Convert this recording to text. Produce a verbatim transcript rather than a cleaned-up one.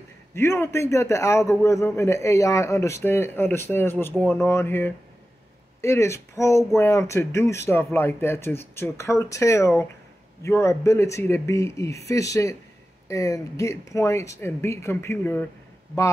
You don't think that the algorithm and the A I understand understands what's going on here? It is programmed to do stuff like that, to, to curtail your ability to be efficient and get points and beat computer by.